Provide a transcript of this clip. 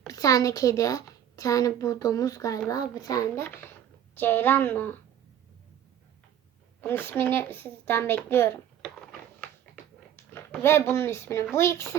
Bir tane kedi, bir tane bu domuz galiba, bir tane de ceylan mı? Bunun ismini sizden bekliyorum. Ve bunun ismini. Bu ikisini.